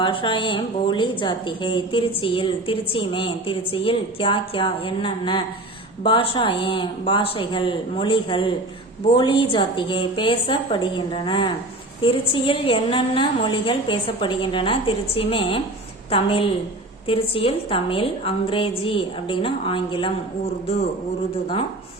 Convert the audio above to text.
பாஷாயேம் போலி ஜாத்தி ஹை. திருச்சியில், திருச்சி மே திருச்சியில், கியா கியா என்னென்ன, பாஷாயேம் பாஷைகள் மொழிகள், போலி ஜாத்தி ஹை பேசப்படுகின்றன. திருச்சியில் என்னென்ன மொழிகள் பேசப்படுகின்றன? திருச்சி மே தமிழ், திருச்சியில் தமிழ், அங்கிரேஜி அப்படின்னா ஆங்கிலம், உருது உருது தான்.